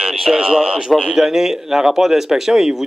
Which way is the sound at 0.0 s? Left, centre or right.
Centre.